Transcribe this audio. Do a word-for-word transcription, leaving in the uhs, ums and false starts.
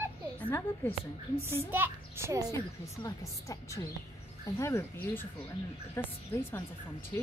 Another person. Can you see that? Statue. Can you see the person? Like a statue. And they were beautiful. And this, these ones are from Turkey.